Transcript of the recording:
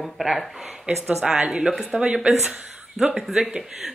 Comprar estos a Ali. Lo que estaba yo pensando es de que